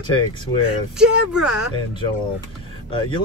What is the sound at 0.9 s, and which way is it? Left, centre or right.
Speech, centre.